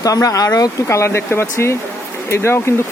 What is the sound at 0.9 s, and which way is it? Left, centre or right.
Speech, left.